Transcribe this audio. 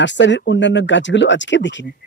নার্সারির অন্যান্য গাছগুলো আজকে দেখে নিন।